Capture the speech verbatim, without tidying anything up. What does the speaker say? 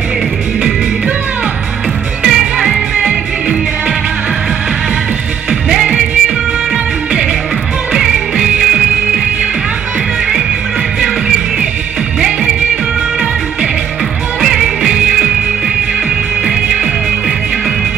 또 내 갈매기야, 내 님은 언제 오겠니? 한 번 더, 내 님은 언제 오겠니? 내 님은 언제 오겠니?